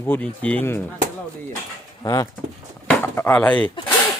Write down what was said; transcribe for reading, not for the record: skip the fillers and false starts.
พูดจริง น่าจะเล่าดีอ่ะ ๆฮะอะไร